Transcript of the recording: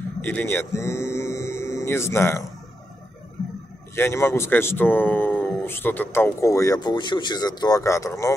Или нет, не знаю. Я не могу сказать, что что-то толковое я получил через этот локатор, но